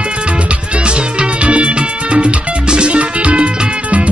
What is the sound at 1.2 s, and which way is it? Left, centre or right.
Music, right.